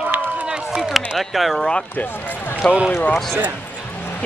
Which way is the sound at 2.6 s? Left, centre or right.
Centre.